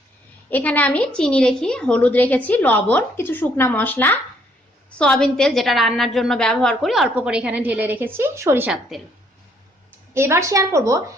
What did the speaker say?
এখানে আমি চিনি রেখি, হলুদ রেখেছি, লবণ, কিছু শুকনা মশলা, সয়াবিন তেল যেটা রান্নার জন্য ব্যবহার করি অল্প করে এখানে ঢেলে রেখেছি, সরিষার তেল। এবার শেয়ার করব।